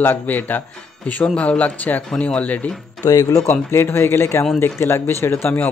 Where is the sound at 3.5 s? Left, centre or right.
Left.